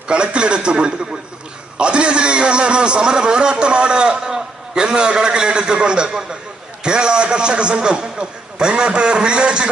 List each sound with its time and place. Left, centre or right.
0.1 s a man's voice: right